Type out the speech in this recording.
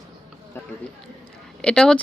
এটা হচ্ছে।